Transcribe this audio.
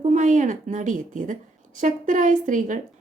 ുമായാണ് നടി എത്തിയത്. ശക്തരായ സ്ത്രീകൾ.